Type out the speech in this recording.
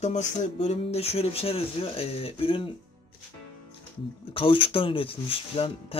Açıklaması bölümünde şöyle bir şey yazıyor. Ürün kauçuktan üretilmiş filan.